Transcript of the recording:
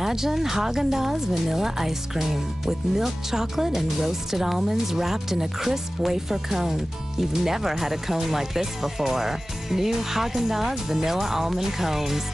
Imagine Haagen-Dazs vanilla ice cream with milk chocolate and roasted almonds wrapped in a crisp wafer cone. You've never had a cone like this before. New Haagen-Dazs vanilla almond cones.